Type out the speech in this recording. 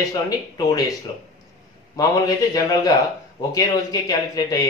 డేస్లో అండి? 2 డేస్లో. మామూలుగా అయితే జనరల్గా ఒకే రోజుకే క్యాలిక్యులేట్ అయ్యే.